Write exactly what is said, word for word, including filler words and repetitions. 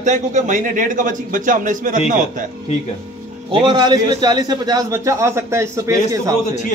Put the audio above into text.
हैं क्योंकि महीने डेढ़ का बच्ची- बच्चा हमने इसमें रखना होता है। ठीक है। ओवरऑल इसमें चालीस से पचास बच्चा आ सकता है इस स्पेस के हिसाब तो बहुत से। अच्छी।